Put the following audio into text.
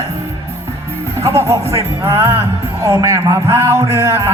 เขาบอก60โอ้แม่มะพร้าวเนื้อ